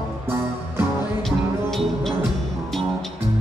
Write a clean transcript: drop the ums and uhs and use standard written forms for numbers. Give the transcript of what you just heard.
Ain't no hurry.